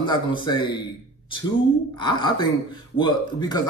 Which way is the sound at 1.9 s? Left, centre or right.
Centre.